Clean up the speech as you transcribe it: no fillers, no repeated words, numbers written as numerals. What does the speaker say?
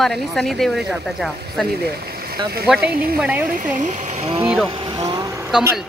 मारे नी शनिदेव रे जाता जा, शनिदेव। वटे ही लिंग बनायोड़ो है नी? हीरो। हाँ। कमल।